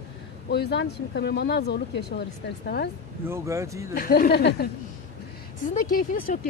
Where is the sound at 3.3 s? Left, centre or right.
Centre.